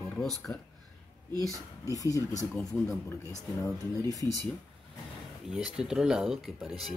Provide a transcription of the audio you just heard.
Rosca. Y es difícil que se confundan porque este lado tiene orificio y este otro lado, que pareciera